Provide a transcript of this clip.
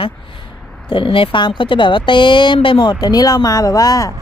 แต่ในฟาร์มเขาจะแบบว่าเต็มไปหมด แต่นี้เรามาแบบว่า